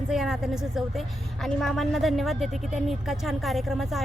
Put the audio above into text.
या नात्याने सुचवते आणि मामांना धन्यवाद देते की त्यांनी इतका छान कार्यक्रमाचं.